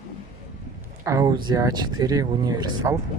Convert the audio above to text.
Audi A4 универсал.